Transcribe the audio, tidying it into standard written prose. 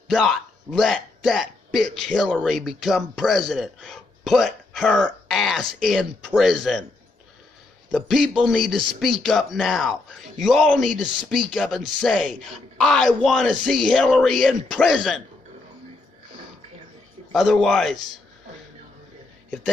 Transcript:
Not let that bitch Hillary become president. Put her ass in prison. The people need to speak up now. You all need to speak up and say, I want to see Hillary in prison. Otherwise, if